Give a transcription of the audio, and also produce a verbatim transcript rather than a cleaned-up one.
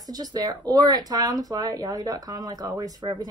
Message us there or at tie on the fly at yahoo dot com, like always, for everything.